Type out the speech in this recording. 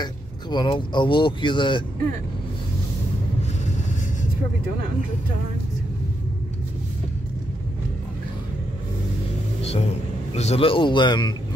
Come on, I'll walk you there. He's probably done it 100 times. So there's a little.